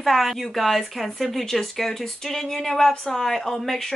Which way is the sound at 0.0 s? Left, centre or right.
Centre.